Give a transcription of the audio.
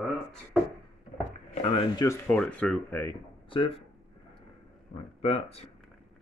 That. And then just pour it through a sieve, like that.